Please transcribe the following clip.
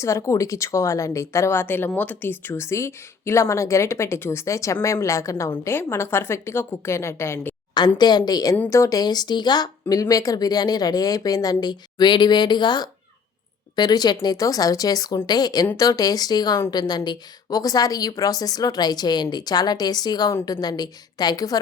వరకు ఉడికించుకోవాలండి. తర్వాత ఇలా మూత తీసి చూసి ఇలా మనం గరిటె పెట్టి చూస్తే చెమ్మేం లేకుండా ఉంటే మనకు పర్ఫెక్ట్గా కుక్ అయినట్టే అండి. అంతే అండి, ఎంతో టేస్టీగా meal maker biryani ready అయిపోయిందండి. వేడి వేడిగా పెరుగు చట్నీతో సర్వ్ చేసుకుంటే ఎంతో టేస్టీగా ఉంటుందండి. ఒకసారి ఈ ప్రాసెస్లో ట్రై చేయండి, చాలా టేస్టీగా ఉంటుందండి. Thank you for.